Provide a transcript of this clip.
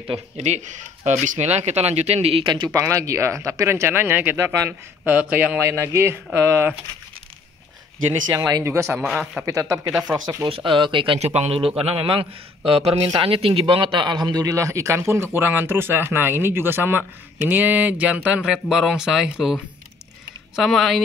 Jadi bismillah kita lanjutin di ikan cupang lagi. Tapi rencananya kita akan ke yang lain lagi, jenis yang lain juga sama, tapi tetap kita fokus ke ikan cupang dulu karena memang permintaannya tinggi banget. Alhamdulillah ikan pun kekurangan terus. Nah, ini juga sama, ini jantan red barongsai tuh sama.